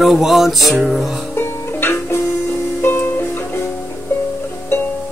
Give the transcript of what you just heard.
Don't want you.